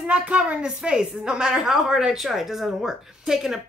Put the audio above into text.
Not covering this face, no matter how hard I try, it doesn't work. Taking a